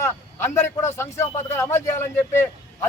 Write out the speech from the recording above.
అందరికీ కూడా సంక్షేమ పథకాలు అమలు చేయాలని చెప్పి.